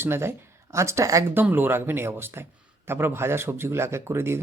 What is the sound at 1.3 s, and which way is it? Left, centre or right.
A man's voice, right.